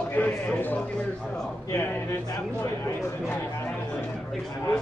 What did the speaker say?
Yeah, and at that point, I essentially have to like.